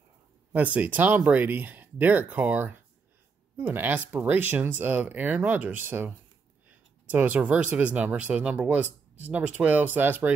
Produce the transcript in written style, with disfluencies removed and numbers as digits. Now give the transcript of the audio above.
Let's see. Tom Brady, Derek Carr, ooh, and aspirations of Aaron Rodgers. So it's reverse of his number. So his number's 12. So aspirations.